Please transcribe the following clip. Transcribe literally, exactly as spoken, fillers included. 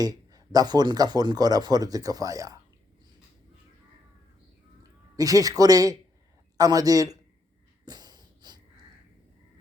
দাফন কাফন করা ফরজে কাফায়া। বিশেষ করে আমাদের।